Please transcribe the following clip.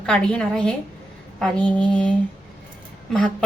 काठ घेणार आहे आणि महाग.